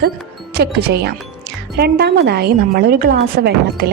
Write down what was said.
Check ചെയ്യാം. രണ്ടാമതായി നമ്മളൊരു ഗ്ലാസ് വെള്ളത്തിൽ